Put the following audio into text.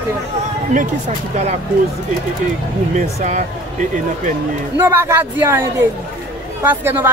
Men kisa ki ta lakoz goumen sa nan Pènye? Nou pa ka di anyen de li. Paske nou pa.